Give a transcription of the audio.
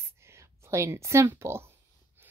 Plain and simple.